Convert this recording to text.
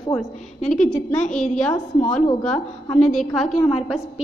Force, यानी कि जितना एरिया स्मॉल होगा, हमने देखा कि हमारे पास।